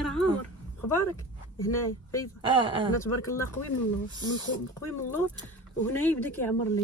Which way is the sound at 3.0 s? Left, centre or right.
Centre.